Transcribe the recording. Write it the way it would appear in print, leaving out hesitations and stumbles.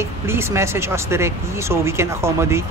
Please message us directly so we can accommodate.